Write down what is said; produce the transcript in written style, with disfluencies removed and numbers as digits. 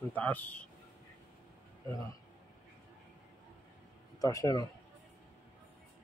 Ang taas. Ayan. Ang taas niya, no?